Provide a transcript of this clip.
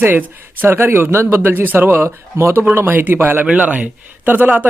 तसेच सरकारी योजनांबद्दलची सर्व महत्त्वपूर्ण माहिती पाहायला मिळणार आहे. तर चला आता.